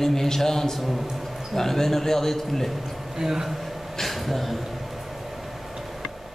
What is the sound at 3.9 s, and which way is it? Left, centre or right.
Speech, centre.